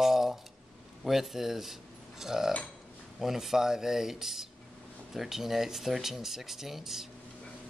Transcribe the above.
Width is 1 5/8, 13 eighths, 13 sixteenths.